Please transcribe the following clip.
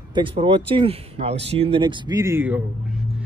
Thanks for watching. I'll see you in the next video.